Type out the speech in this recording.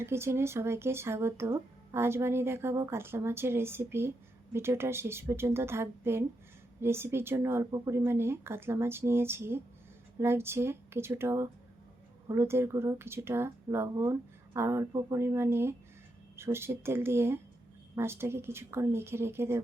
কিচেনে সবাইকে স্বাগত। আজ বানিয়ে দেখাবো কাতলা মাছের রেসিপি। ভিডিওটা শেষ পর্যন্ত থাকবেন। রেসিপির জন্য অল্প পরিমাণে কাতলা মাছ নিয়েছি। লাগছে কিছুটা হলুদের গুঁড়ো, কিছুটা লবণ আর অল্প পরিমাণে সর্ষের তেল দিয়ে মাছটাকে কিছুক্ষণ মেখে রেখে দেব।